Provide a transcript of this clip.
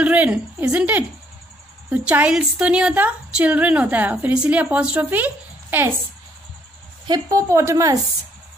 Children, isn't it? तो child's तो नहीं होता, चिल्ड्रन होता है, फिर इसीलिए apostrophe S. Hippopotamus.